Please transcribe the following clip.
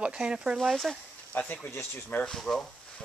What kind of fertilizer? I think we just use Miracle-Gro.